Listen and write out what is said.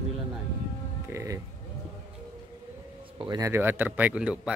Oke. Pokoknya doa terbaik untuk Pak.